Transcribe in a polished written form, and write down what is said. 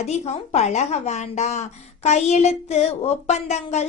அதிகம் பழக வேண்டாம். கையெழுத்து ஒப்பந்தங்கள்.